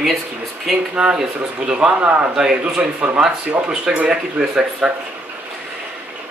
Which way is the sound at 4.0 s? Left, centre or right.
Right.